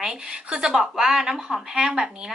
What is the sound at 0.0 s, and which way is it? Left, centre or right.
Speech, centre.